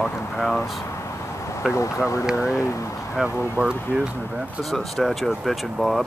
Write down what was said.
Walk-in Palace. Big old covered area. You can have little barbecues and events. This is a statue of Bitchin' Bob.